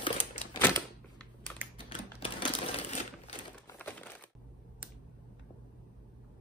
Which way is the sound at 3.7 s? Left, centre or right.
Centre.